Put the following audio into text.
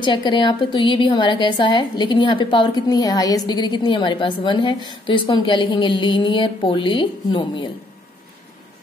Check करें आप, तो ये भी हमारा कैसा है, लेकिन यहाँ पे पावर कितनी है, हाईएस्ट डिग्री कितनी है हमारे पास, 1 है, तो इसको हम क्या लिखेंगे, लीनियर पॉलिनोमियल।